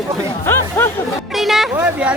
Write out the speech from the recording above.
ને.